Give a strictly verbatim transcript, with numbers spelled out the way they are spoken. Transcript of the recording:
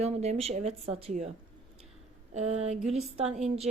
Mu demiş. Evet, satıyor. Ee, Gülistan İnce.